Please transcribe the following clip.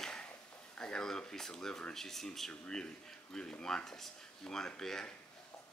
I got a little piece of liver and she seems to really, really want this. You want it bad?